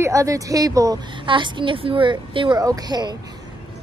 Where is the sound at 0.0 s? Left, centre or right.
Centre.